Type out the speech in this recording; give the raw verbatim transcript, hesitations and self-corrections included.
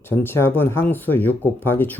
전체합은 항수 육 곱하기.